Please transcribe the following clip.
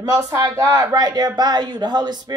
Most High God right there by you. The Holy Spirit.